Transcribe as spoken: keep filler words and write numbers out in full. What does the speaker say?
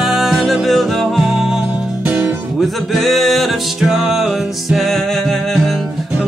To build a home with a bit of straw and sand.